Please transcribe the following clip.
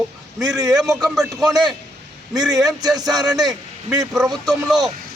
మీరు ఏ ముఖం పెట్టుకొని మీరు ఏం చేశారని మీ ప్రభుత్వంలో.